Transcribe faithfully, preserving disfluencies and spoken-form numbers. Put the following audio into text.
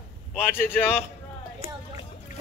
Watch it, Joe.